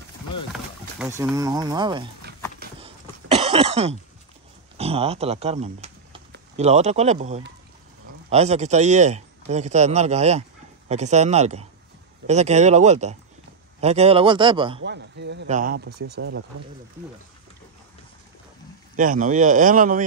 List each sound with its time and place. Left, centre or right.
0.5 s speech: centre
2.8 s cough: centre
4.7 s a man's voice: centre
14.8 s a man's voice: right
15.4 s a man's voice: right
18.9 s a man's voice: right